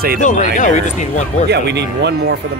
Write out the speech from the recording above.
Say the Well, right now we just need one more. Yeah, we need one more for the.